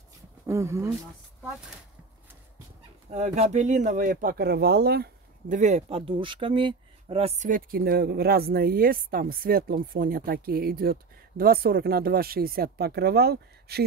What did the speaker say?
Угу. Так. Гобелиновое покрывало, две подушками. Расцветки разные есть, там в светлом фоне такие идет. 2,40 на 2,60 покрывал.